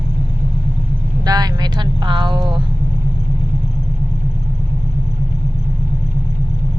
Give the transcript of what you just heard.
ได้ไหมท่านเปา